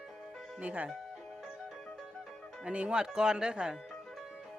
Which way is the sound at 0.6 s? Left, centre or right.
Right.